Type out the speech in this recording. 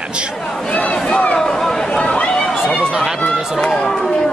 Sobo's not happy with this at all.